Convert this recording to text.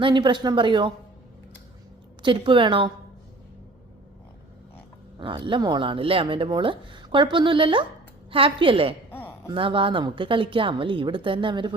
എന്നാ ഇനി പ്രശ്നം പറയുമോ? ചെരുപ്പ് വേണോ? നല്ല മോളാണല്ലേ അമ്മേന്റെ മോള്. കുഴപ്പമൊന്നുമില്ലല്ലോ, ഹാപ്പി അല്ലേ? എന്നാ വാ നമുക്ക് കളിക്കാം. അമ്മ ലീവ് എടുത്ത് തന്നെ അമ്മേന്റെ.